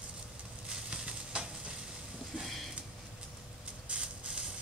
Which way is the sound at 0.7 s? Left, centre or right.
Centre.